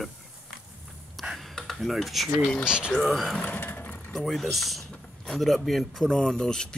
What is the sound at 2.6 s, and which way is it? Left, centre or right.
Speech, centre.